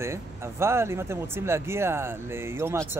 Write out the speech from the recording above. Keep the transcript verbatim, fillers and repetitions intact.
אבל אם אתם רוצים להגיע ליום ההצלה.